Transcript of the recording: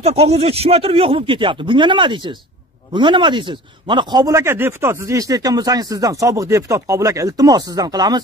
Qog'ozga tushmay turib yo'q bo'lib ketyapti. Bunga nima deysiz? Bunga nima deysiz? Mana Qobul aka deputat, siz eshitayotgan bo'lsangiz, sizdan sobiq deputat Qobul aka, iltimos sizdan qilamiz.